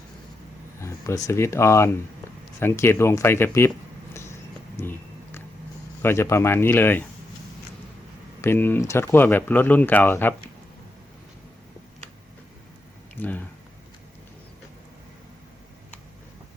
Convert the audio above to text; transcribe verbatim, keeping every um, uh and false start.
เปิดสวิตช์ on สังเกตดวงไฟกระพริบ นี่ ก็จะประมาณนี้เลย เป็นช็อตขั้วแบบรถรุ่นเก่าครับ นะ